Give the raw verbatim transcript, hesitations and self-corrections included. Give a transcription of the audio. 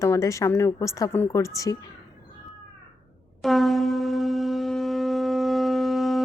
তোমাদের সামনে উপস্থাপন করছি।